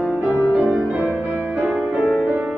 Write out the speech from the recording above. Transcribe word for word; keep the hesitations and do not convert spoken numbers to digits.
(no speech)